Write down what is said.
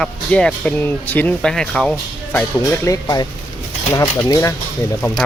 ครับแยกเป็นชิ้นไปให้เขาใส่ถุงเล็กๆไป นะครับ แบบนี้นะนี่เดี๋ยวผมทำ